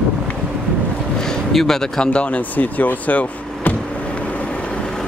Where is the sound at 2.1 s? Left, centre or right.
Left.